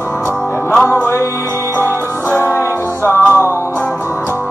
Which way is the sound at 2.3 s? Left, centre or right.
Left.